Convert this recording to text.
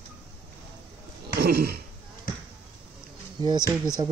ये ऐसे ही घिसा।